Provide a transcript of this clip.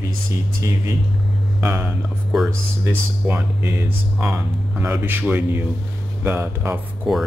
AVCTV, and of course this one is on, and I'll be showing you that of course.